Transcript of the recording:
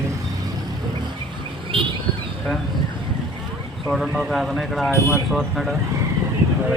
Friends చూడండి, ఒక అతను ఇక్కడ ఆగి మరి చూస్తున్నాడు.